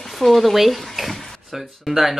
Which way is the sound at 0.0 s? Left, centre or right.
Centre.